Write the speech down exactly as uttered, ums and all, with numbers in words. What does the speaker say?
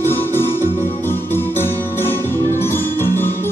(no speech)